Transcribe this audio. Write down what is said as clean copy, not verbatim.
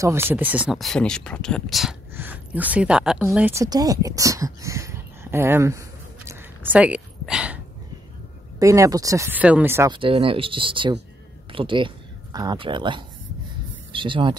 So obviously this is not the finished product. You'll see that at a later date. So being able to film myself doing it was just too bloody hard, really. Which is why I